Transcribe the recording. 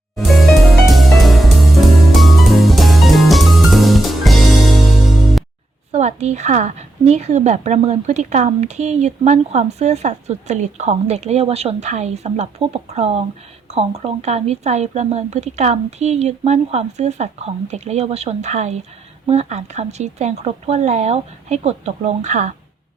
สวัสดีค่ะ นี่คือแบบประเมินพฤติกรรมที่ยึดมั่นความซื่อสัตย์สุจริตของเด็กและเยาวชนไทยสำหรับผู้ปกครอง ของโครงการวิจัยประเมินพฤติกรรมที่ยึดมั่นความซื่อสัตย์ของเด็กและเยาวชนไทย เมื่ออ่านคำชี้แจงครบถ้วนแล้ว ให้กดตกลงค่ะ